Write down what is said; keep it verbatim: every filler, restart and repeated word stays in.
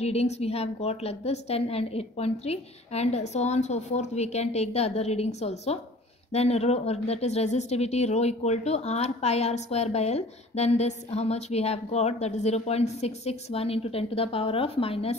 Readings we have got like this, ten and eight point three, and so on so forth. We can take the other readings also. Then rho, that is resistivity rho equal to R pi r square by L. Then this how much we have got, that is zero point six six one into ten to the power of minus.